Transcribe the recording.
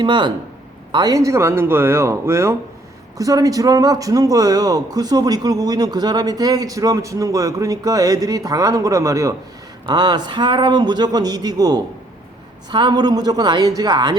하지만 ing가 맞는 거예요. 왜요? 그 사람이 지루함을 막 주는 거예요. 그 수업을 이끌고 있는 그 사람이 되게 지루함을 주는 거예요. 그러니까 애들이 당하는 거란 말이에요. 아, 사람은 무조건 ed고 사물은 무조건 ing가 아니야.